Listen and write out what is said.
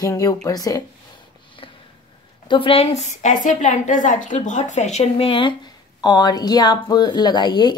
देखेंगे ऊपर से। तो फ्रेंड्स, ऐसे प्लांटर्स आजकल बहुत फैशन में हैं और ये आप लगाइए।